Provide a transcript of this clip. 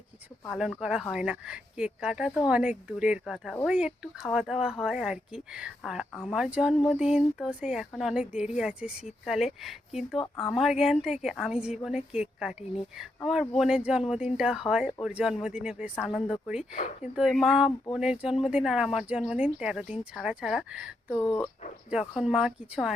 কিছু পালন করা হয় না। কেক কাটা তো অনেক দূরের কথা, ওই একটু খাওয়া দাওয়া হয় আর কি। আর আমার জন্মদিন তো সেই এখন অনেক দেরি আছে শীতকালে, কিন্তু আমার জ্ঞান থেকে আমি জীবনে কেক কাটিনি। আমার বোনের জন্মদিনটা হয়, ওর জন্মদিনে বেশ আনন্দ করি, কিন্তু ওই মা বোনের জন্মদিন আর আমার জন্মদিন 13 দিন ছাড়া ছাড়া। তো যখন মা কিছু